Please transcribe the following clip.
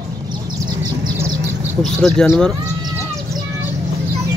खूबसूरत जानवर।